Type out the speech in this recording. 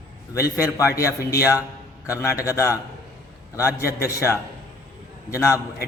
Welfare party of India ಕರ್ನಾಟಕದ ರಾಜ್ಯಾಧ್ಯಕ್ಷ ಜನಾಬ್.